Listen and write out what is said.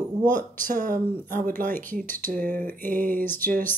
What I would like you to do is just